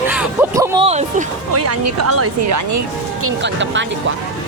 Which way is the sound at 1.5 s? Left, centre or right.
Right.